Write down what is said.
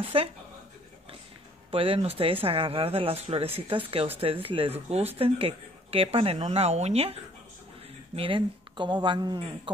Pueden ustedes agarrar de las florecitas que a ustedes les gusten, que quepan en una uña. Miren cómo van.